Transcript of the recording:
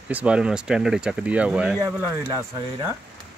इस बार उन्होंने स्टैंडर्ड ही चक दिया हुआ है।